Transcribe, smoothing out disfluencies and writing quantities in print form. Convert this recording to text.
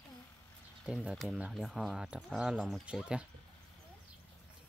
Tên đó thì mà li họ trọc los mus tsev thiab.